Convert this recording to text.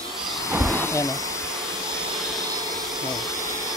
Ayan o. Oh.